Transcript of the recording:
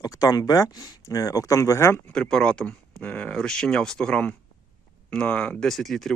Октан Б, Октан ВГ препаратом розчиняв 100 грам на 10 літрів.